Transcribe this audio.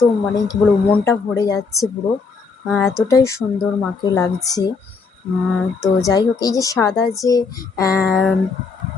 মানে কি বলবো, মনটা ভরে যাচ্ছে পুরো, এতটাই সুন্দর মাকে লাগছে। তো যাই হোক, এই যে সাদা যে।